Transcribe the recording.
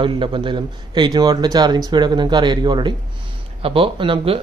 അപ്പോൾ എന്തായാലും 18 വാട്ടിന്റെ ചാർജിങ് സ്പീഡൊക്കെ നിങ്ങൾക്ക് അറിയായിരിക്കും ഓൾറെഡി. അപ്പോൾ നമുക്ക്